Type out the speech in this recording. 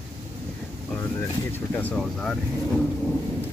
और ये छोटा सा औज़ार है।